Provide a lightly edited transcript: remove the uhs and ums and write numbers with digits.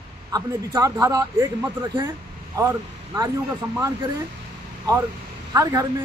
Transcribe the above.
अपने विचारधारा एक मत रखें और नारियों का सम्मान करें और हर घर में।